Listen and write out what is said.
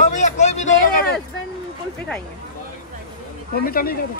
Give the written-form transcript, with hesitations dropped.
भैया कोई भी मेरे हस्बैंड कुल्फी खाएंगे। मम्मी नहीं खाता।